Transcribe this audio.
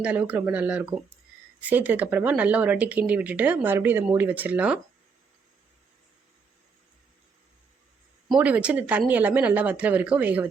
அந்த அளவுக்கு ரொம்ப நல்லாயிருக்கும். சேர்த்ததுக்கப்புறமா நல்லா ஒரு வாட்டி கிண்டி விட்டுட்டு மறுபடியும் இதை மூடி வச்சிடலாம். மூடி வச்சு இந்த தண்ணி எல்லாமே நல்லா வத்துற வரைக்கும் வேக.